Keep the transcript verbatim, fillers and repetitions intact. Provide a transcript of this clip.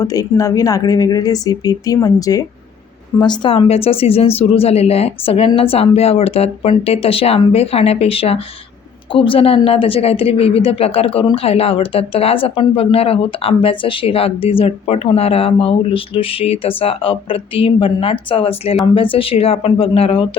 एक नवीन आगळी वेगळी रेसिपी, ती म्हणजे मस्त आंब्याचा सीझन सुरू झालेला आहे. सगळ्यांनाच आंबे आवडतात, पण ते तसे आंबे खाण्यापेक्षा खूप जणांना त्याचे काहीतरी विविध प्रकार करून खायला आवडतात. तर आज आपण बघणार आहोत आंब्याचा शिरा, अगदी झटपट होणारा, मऊ लुसलुशीत असा अप्रतिम भन्नाट चव असलेला आंब्याचा शिरा आपण बघणार आहोत.